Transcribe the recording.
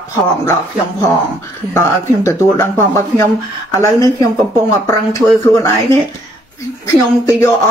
ផងដល់ខ្ញុំផង ដល់ឲ្យខ្ញុំទទួលដឹងផង។ បើខ្ញុំឥឡូវនេះខ្ញុំកំពុងតែប្រឹងធ្វើខ្លួនឯងនេះ ខ្ញុំគេយក។